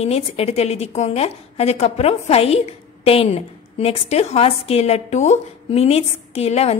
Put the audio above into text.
Minutes எடுத்து எழுதிக்கோங்க. அதுக்கப்புறம் 5 10. நெக்ஸ்ட்டு ஹார்ஸ் கீழே 2, மினிட்ஸ் கீழே வந்து.